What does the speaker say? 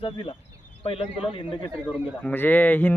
दिला, पहिलाच गुलाल हिंद केसरी करून दिला. म्हणजे हिंद.